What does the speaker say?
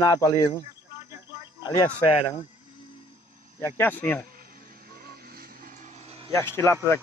Renato ali, viu? Ali é fera, viu? E aqui é assim, ó. E as tilápias aqui.